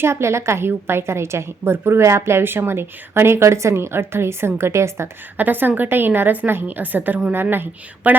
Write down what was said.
आपल्याला काही उपाय करायचे आहे. भरपूर वेळा आपल्या आयुष्यामध्ये अनेक अडचणी, अडथळे, संकटे असतात. आता संकट येणारच नाही असं तर होणार नाही, पण.